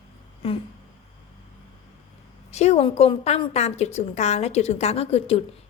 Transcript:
ชื่อวงกลมตั้งตามจุดศูนย์กลางและจุดศูนย์กลางก็คือจุด